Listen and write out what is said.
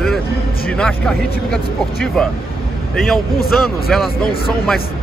De ginástica rítmica desportiva. Em alguns anos elas não são mais